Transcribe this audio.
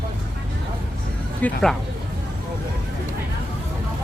ยืดเปล่า